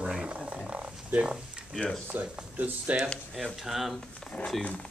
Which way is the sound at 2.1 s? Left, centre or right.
Right.